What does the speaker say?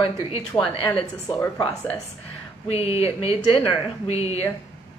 Going through each one, and it's a slower process. We made dinner. We